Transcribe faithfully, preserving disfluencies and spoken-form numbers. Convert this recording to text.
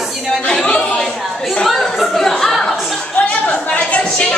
You know, I You lose, you're out, whatever. But I gotta change.